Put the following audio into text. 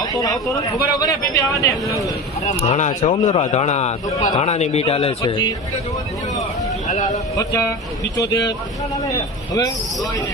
ધાણા છે હો મિત્રો, ધાણાની બીટ હાલે છે. 50, 75 હવે.